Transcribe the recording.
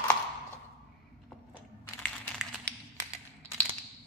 (no speech)